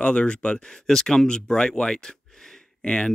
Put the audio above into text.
Others, but this comes bright white. And